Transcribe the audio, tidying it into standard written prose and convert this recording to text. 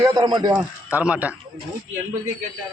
தர மாட்டியா? தரமாட்டேன்.